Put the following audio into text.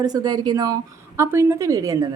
സുഖമായിരിക്കുന്നോ? അപ്പോൾ ഇന്നത്തെ വീഡിയോ എന്താണെന്ന്